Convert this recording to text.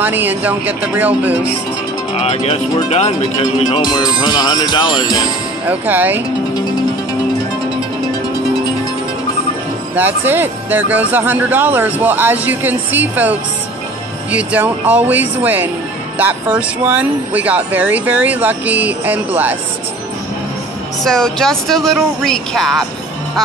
Money and don't get the real boost. I guess we're done because we told them we were putting $100 in. Okay. That's it. There goes $100. Well, as you can see, folks, you don't always win. That first one, we got very, very lucky and blessed. So just a little recap.